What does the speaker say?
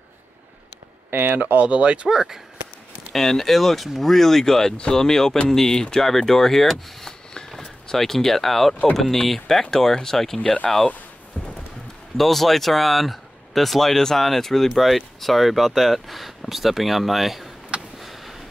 And all the lights work. And it looks really good. So let me open the driver door here so I can get out. Open the back door so I can get out. Those lights are on. This light is on. It's really bright. Sorry about that. I'm stepping on my